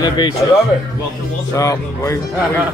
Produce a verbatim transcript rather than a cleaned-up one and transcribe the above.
The beaches. I love it. So we, we.